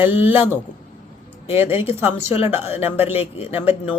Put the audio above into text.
എല്ലാം നോക്കും. എനിക്ക് സംശയമുള്ള നമ്പറിലേക്ക് നമ്പർ.